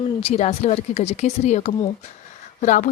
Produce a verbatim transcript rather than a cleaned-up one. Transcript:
నుంచి రాశుల వారికి గజకేసరి యోగము రాబో.